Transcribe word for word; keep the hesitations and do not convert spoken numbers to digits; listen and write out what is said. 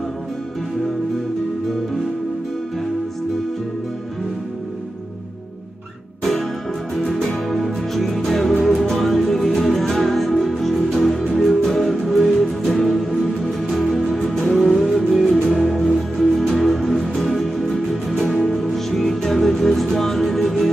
The velvet rope and slipped away. She never wanted to get high. She wanted to do everything, know every rule. She never just wanted to get